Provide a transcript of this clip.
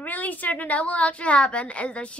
Really certain that will actually happen is that she